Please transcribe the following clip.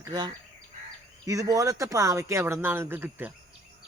ഇതുപോലത്തെ പാവയ്ക്ക എവിടെ നിന്നാണ് നിങ്ങൾക്ക് കിട്ടുക?